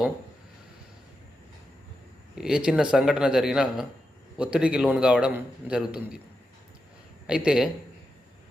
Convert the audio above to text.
ఏ చిన్న సంఘటన జరిగినా ఒత్తిడికి లోను కావడం జరుగుతుంది. అయితే.